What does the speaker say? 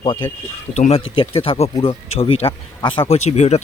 পথের। তো তোমরা দেখতে থাকো পুরো ছবিটা, আশা করছি ভিডিওটা।